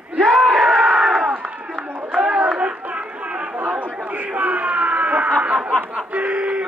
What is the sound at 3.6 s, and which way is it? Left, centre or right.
Chatter, right.